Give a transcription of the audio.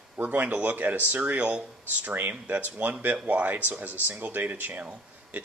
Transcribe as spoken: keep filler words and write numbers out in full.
We're going to look at a serial stream that's one bit wide, so it has a single data channel. It